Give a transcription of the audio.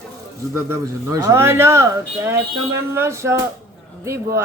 জুতার দাম হচ্ছে 900। হলো তোমার 900 দিব।